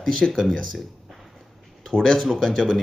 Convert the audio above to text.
अतिशय कमी असेल. थोड्याच लोकांच्या.